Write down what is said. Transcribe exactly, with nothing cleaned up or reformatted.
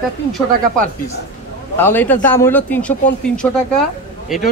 এটা তিনশো টাকা পার পিস। তাহলে এটার দাম হলো তিনশো পন তিনশো টাকা। এটা।